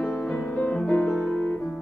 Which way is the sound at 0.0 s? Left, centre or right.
Centre.